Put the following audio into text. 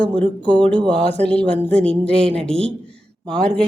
முறுக்கோடு வாசலில் வந்து நின்றேனடி. மார்கழி.